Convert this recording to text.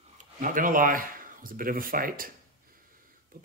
Not gonna lie, it was a bit of a fight. But